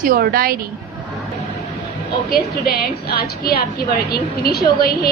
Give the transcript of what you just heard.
Your diary. Okay students, आज की आपकी वर्किंग फिनिश हो गई है।